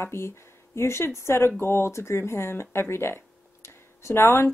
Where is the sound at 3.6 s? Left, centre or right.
Left.